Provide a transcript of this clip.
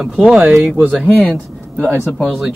Employee was a hint that I supposedly